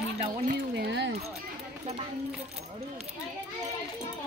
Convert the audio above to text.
Nhìn đầu con hươu kìa.